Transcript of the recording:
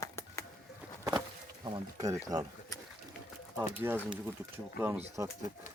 Aman dikkat et abi. Abi cihazımızı kurduk, çubuklarımızı taktık.